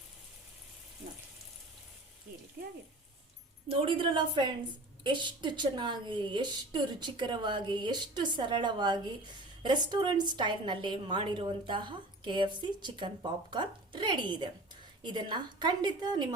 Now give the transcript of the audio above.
ನೋಡಿ, ಈ ರೀತಿ ಆಗಿದೆ. ನೋಡಿದ್ರಲ್ಲ ಫ್ರೆಂಡ್ಸ್, ಎಷ್ಟು ಚೆನ್ನಾಗಿ, ಎಷ್ಟು ರುಚಿಕರವಾಗಿ, ಎಷ್ಟು ಸರಳವಾಗಿ ರೆಸ್ಟೋರೆಂಟ್ ಸ್ಟೈಲ್ನಲ್ಲಿ ಮಾಡಿರುವಂತಹ KFC chicken popcorn ready ಇದೆ. ಇದನ್ನು ಖಂಡಿತ ನಿಮ್ಮ